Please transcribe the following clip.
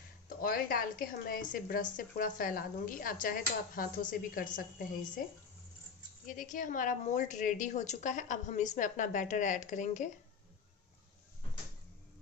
तो ऑयल डाल के मैं इसे ब्रश से पूरा फैला दूंगी। आप चाहे तो आप हाथों से भी कर सकते हैं इसे। ये देखिए हमारा मोल्ड रेडी हो चुका है। अब हम इसमें अपना बैटर ऐड करेंगे।